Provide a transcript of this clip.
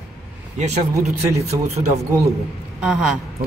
Я сейчас буду целиться вот сюда в голову. Ага.